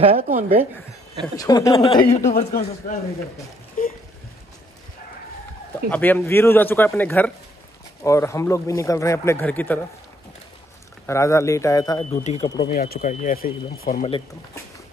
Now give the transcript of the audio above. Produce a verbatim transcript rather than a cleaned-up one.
है कौन बे? छोटे मोटे यूट्यूबर्स को सब्सक्राइब नहीं करता। तो अभी हम वीरू जा चुका है अपने घर और हम लोग भी निकल रहे हैं अपने घर की तरफ। राजा लेट आया था, ड्यूटी के कपड़ों में आ चुका है ये, ऐसे एकदम फॉर्मल एकदम।